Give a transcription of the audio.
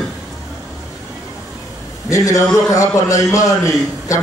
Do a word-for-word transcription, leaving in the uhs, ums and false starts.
Mimi naondoka hapa na imani.